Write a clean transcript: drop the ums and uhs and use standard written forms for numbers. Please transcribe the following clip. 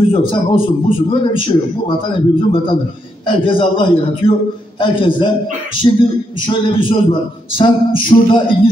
Yok. Sen olsun busun, öyle bir şey yok. Bu vatan hepimizin vatanı. Herkes Allah yaratıyor. Herkes de. Şimdi şöyle bir söz var. Sen şurada İngiliz